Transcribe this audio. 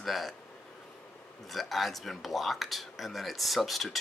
That the ad's been blocked, and then it substitutes.